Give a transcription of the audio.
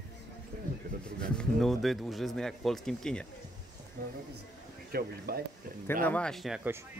Dopiero druga minuta. Nudy, dłużyzny jak w polskim kinie. Chciałbyś bajkę? Ty no właśnie, jakoś.